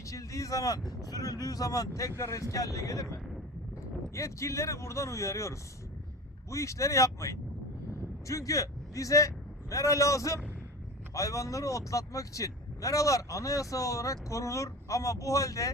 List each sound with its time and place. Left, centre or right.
0.0 s speech: left
0.9 s speech: left